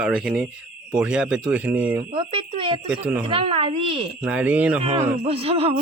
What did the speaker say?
আৰু এইখিনি বঢ়িয়া পেটু এইখিনি। অ, পেটু এইটো। পেটু নহয়। এডাল নাৰী। নাৰী নহয়। বজাব।